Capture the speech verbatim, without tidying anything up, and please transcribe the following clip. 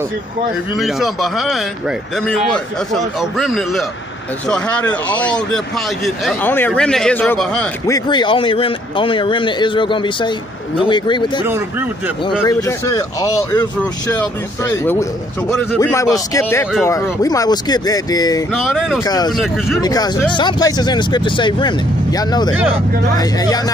If you leave You know. something behind, Right. that means what? That's a, a remnant left. So how did all that pie get ate? Only a remnant Israel. Behind? We agree. Only a remnant. Only a remnant Israel gonna be saved. Do we agree with that? We don't agree with that because it We don't agree with that? just said all Israel shall be saved. Well, we, so what does it mean? we might well skip that part. Israel? We might well skip that then. No, it ain't no because, skipping that because you because some places in the scripture say remnant. Y'all know that. Yeah. And, and y'all not.